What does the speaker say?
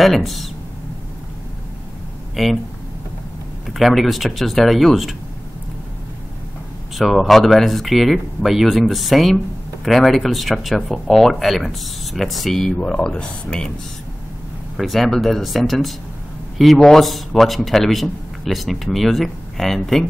Balance in the grammatical structures that are used. So how the balance is created? By using the same grammatical structure for all elements. Let's see what all this means. For example, there's a sentence: he was watching television, listening to music and